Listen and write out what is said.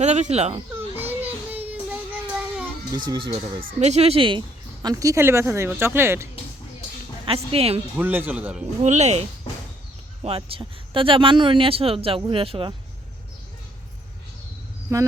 ব্যথা পেয়েছিল? বেশি বেশি ব্যথা পাইছে। বেশি বেশি। কি খাইলে ব্যথা যাইব? Chocolate, ice cream? ঘুরলে চলে যাবে। ঘুরলে? ও আচ্ছা, তা যা মানুষ নিয়ে আসো, যাও ঘুরে আসো গা।